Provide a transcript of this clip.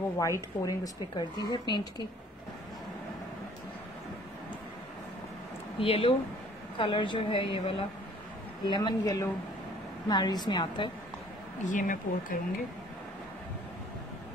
वो white pouring उस पर कर दी है पेंट की। येलो कलर जो है ये वाला लेमन येलो मैरीज में आता है, ये मैं पोर करूँगी।